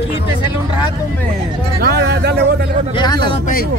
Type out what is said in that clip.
Quíteselo un rato, hombre. No, dale vos, dale vos, dale. ¿Qué anda, don Pey?